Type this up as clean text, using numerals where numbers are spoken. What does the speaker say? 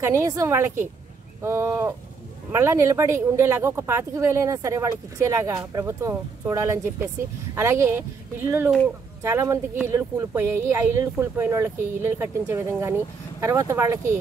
కనీసం వాళ్ళకి మళ్ళా నిలబడి ఉండేలాగా ఒక 25,000 అయినా సరే వాళ్ళకి ఇచ్చేలాగా ప్రభుత్వం చూడాలని చెప్పేసి, అలాగే ఇల్లులు చాలామందికి ఇల్లులు కూలిపోయాయి. ఆ ఇల్లులు కూలిపోయిన వాళ్ళకి ఇల్లులు కట్టించే విధంగాని, తర్వాత వాళ్ళకి.